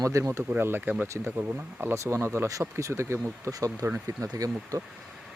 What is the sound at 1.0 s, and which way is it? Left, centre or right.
Speech, right.